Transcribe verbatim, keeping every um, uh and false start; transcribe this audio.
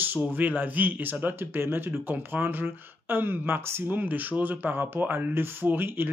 Sauver la vie et ça doit te permettre de comprendre un maximum de choses par rapport à l'euphorie et.